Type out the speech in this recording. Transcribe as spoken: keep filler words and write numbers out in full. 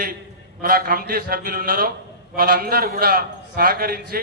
మరి ఆ కమిటీ సభ్యులు ఉన్నారో వాళ్ళందరూ కూడా సహకరించి.